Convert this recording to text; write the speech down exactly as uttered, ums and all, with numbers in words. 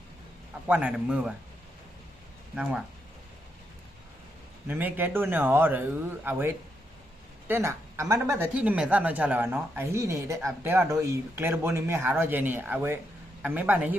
အကွာနိုင်တယ်မပါနော်ဟွာနမေကဲတို့နော်တော့အဝဲတဲ့နာအမနဘတတိနေမေသာနော်ချလာနော်အဟိနေတဲ့အတဲကတော့ဤကလဲဘိုနေမေဟာတော့ကျနေအဝဲအမေဘာနေဟိ။